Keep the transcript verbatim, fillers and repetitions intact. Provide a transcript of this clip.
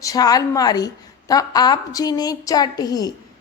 چھال ماری تاں آپ جی نے جھٹ ہی۔